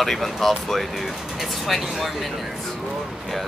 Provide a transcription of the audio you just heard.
Not even halfway, dude. It's 20 more minutes. Yeah.